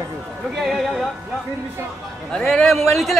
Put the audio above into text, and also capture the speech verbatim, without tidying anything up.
अरे अरे मोबाइल नीचे।